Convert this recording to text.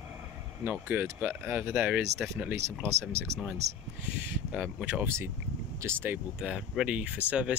Not good, but over there is definitely some Class 769s, which are obviously just stabled there, ready for service.